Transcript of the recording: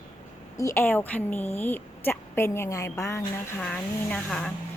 EL คันนี้จะเป็นยังไงบ้างนะคะนี่นะคะ